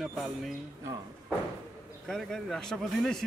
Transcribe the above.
पाल्ने, कार्यकारी राष्ट्रपति नै।